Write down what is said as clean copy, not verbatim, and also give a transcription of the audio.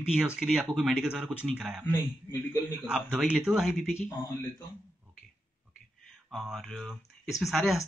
है उसके लिए आपको कोई मेडिकल वगैरह कुछ नहीं कराया आपने? नहीं, मेडिकल नहीं कराया। आप दवाई लेते हो हाई बीपी की? हाँ, लेता हूँ। Okay okay. और इसमें सारे।